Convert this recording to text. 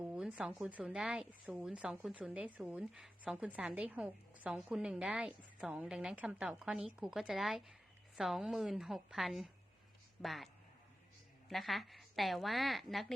0 2คูณ0ได้0 2คูณ0ได้0 2คูณ3ได้6 2คูณ1ได้2ดังนั้นคำตอบข้อนี้ครูก็จะได้ 26,000 บาท นะคะ แต่ว่านัก